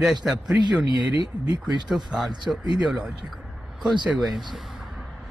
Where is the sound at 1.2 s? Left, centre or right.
Right.